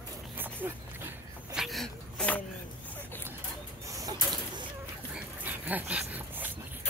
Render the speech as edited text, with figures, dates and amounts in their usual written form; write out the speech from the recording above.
And.